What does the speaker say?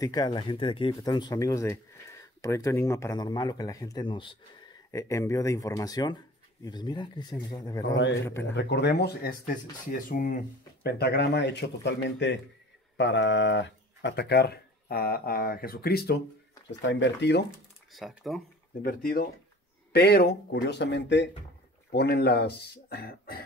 La gente de aquí de Yucatán, sus amigos de Proyecto Enigma Paranormal, lo que la gente nos envió de información. Y pues mira, Cristian, o sea, de verdad Ahora, vale mucho la pena. Recordemos, este sí es un pentagrama hecho totalmente para atacar a Jesucristo. Está invertido. Exacto. Invertido, pero curiosamente ponen las